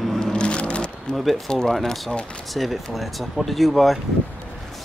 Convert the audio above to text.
I'm a bit full right now, so I'll save it for later. What did you buy?